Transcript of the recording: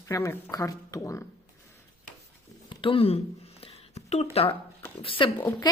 Прямо як картон. Тому тут все окей.